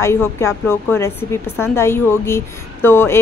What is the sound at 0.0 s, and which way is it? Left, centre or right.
Speech, centre.